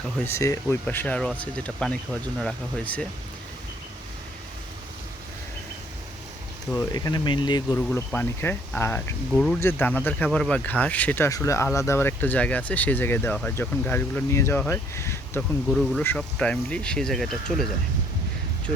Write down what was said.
হয়েছে। ওই পাশে আরও আছে যেটা পানি খাওয়ার জন্য রাখা হয়েছে। তো এখানে মেইনলি গরুগুলো পানি খায়। আর গরুর যে দানাদার খাবার বা ঘাস, সেটা আসলে আলাদা আবার একটা জায়গা আছে, সেই জায়গায় দেওয়া হয়। যখন ঘাসগুলো নিয়ে যাওয়া হয় তখন গরুগুলো সব টাইমলি সেই জায়গাটা চলে যায়।